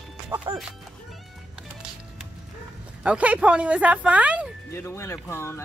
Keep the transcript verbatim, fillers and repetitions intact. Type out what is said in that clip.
Okay, Pony, was that fun? You're the winner, Pony.